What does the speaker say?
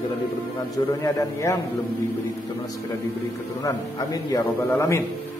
Segera dipertemukan jodohnya, dan yang belum diberi keturunan segera diberi keturunan. Amin ya robbal alamin.